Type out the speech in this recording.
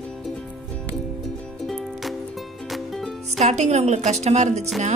ஸ்டார்டிங்கில் உங்களுக்கு கஷ்டமாக இருந்துச்சுன்னா